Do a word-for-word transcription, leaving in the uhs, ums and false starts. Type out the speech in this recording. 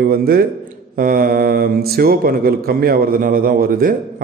வந்து சிவப்பு அணுக்கள் கம்மியாகிறதுனால தான் வருது.